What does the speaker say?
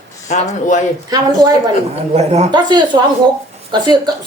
หามันอวย หามันอวยบัดนี้ อันไว้เนาะ ก็ซื้อ26ก็ซื้อ